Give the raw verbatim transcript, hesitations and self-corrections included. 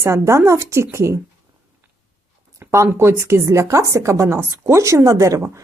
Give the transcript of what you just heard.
Да навтіки. Пан Коцький злякався кабана, скочив на дерево.